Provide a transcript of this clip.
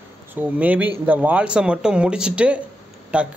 So maybe இந்த வால்ஸை மட்டும் முடிச்சுட்டு டக்கு.